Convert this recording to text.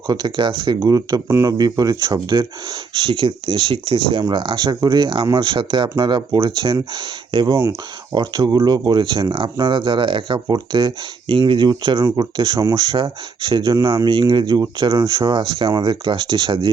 থেকে আজকে গুরুত্বপূর্ণ বিপরীত শব্দের শিখতেছি আমরা। আশা করি আমার সাথে আপনারা পড়েছেন এবং অর্থগুলো পড়েছেন। আপনারা যারা একা পড়তে ইংরেজি উচ্চারণ করতে সমস্যা, সেজন্য আমি ইংরেজি উচ্চারণ সহ আজকে আমাদের ক্লাসটি সাজিয়ে।